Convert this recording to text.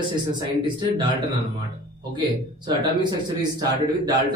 చేసిన scientist Dalton అనమాట. Okay, so atomic structure is started with Dalton.